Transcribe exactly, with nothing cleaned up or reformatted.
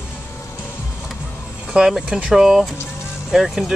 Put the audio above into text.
Climate control, air conditioning.